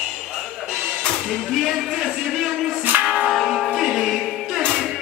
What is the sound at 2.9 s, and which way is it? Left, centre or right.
Music, right.